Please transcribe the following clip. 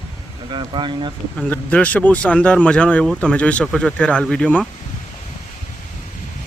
પાણી નથી. દ્રશ્ય બહુ શાનદાર મજાનો એવું તમે જોઈ શકો છો અત્યારે હાલ વિડીયોમાં.